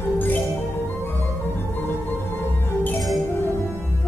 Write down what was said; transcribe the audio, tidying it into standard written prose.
(no speech)